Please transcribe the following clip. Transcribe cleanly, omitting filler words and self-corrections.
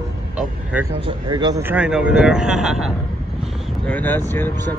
Oh, here goes a train over there. There that's Union Pacific.